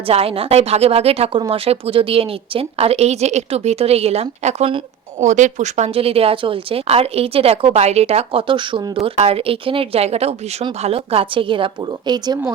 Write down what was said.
যায় না, তাই ভাগে ভাগে ঠাকুর মশাই পুজো দিয়ে নিচ্ছেন। আর এই যে একটু ভেতরে গেলাম, এখন ওদের পুষ্পাঞ্জলি দেওয়া চলছে। আর এই যে দেখো বাইরেটা কত সুন্দর, আর এইখানের জায়গাটাও ভীষণ ভালো, গাছে ঘেরা পুরো। এই যে।